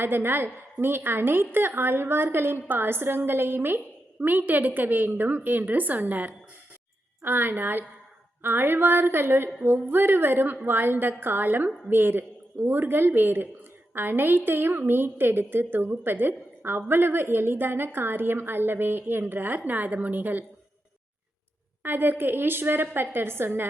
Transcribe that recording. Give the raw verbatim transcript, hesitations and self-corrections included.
அதனால் நீ அனைத்து ஆழ்வார்களின் பாசுரங்களையுமே மீட்டெடுக்க வேண்டும் என்று சொன்னார். ஆனால் ஆழ்வார்களுள் ஒவ்வொருவரும் வாழ்ந்த காலம் வேறு, ஊர்கள் வேறு. அனைத்தையும் மீட்டெடுத்து தொகுப்பது அவ்வளவு எளிதான காரியம் அல்லவே என்றார் நாதமுனிகள். அதற்கு ஈஸ்வரப்பட்டர் சொன்னார்.